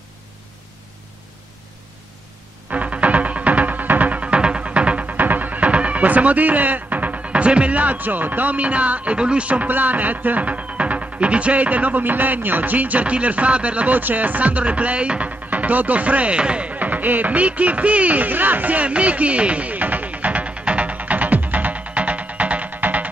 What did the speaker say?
Possiamo dire gemellaggio Domina Evolution Planet, i DJ del nuovo millennio, Ginger Killer Faber, la voce Sandro Replay, Gogo Fre e Miki V. Grazie Miki!